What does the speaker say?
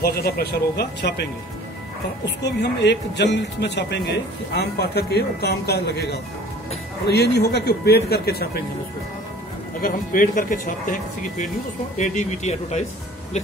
बहुत ज़्यादा प्रेशर होगा, छापेंगे, पर उसको भी हम एक जनहित में छापेंगे कि आम पाठक के वो काम का लगेगा। मतलब ये नहीं होगा कि वो पेड करके छापेंगे हम उसको। अगर हम पेड करके छापते हैं किसी की पेड न्यूज़, उसको ADVT advertise लिख।